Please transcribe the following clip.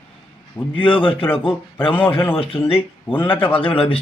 ఉద్యోగస్తులకు ప్రమోషన్ వస్తుంది. ఉన్నత పదవి లభిస్తుంది.